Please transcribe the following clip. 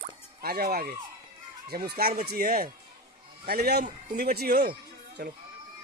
आ जाओ आगे। अच्छा मुस्कान बची है, पहले जाओ, तुम भी बची हो, चलो।